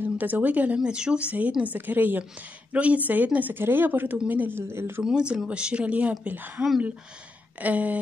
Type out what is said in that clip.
المتزوجة لما تشوف سيدنا زكريا، رؤية سيدنا زكريا برضو من الرموز المبشرة ليها بالحمل.